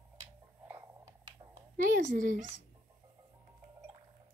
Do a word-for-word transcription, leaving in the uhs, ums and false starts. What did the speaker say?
I guess it is.